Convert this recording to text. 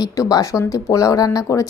একটু বাসন্তী পোলাও রান্না করেছি।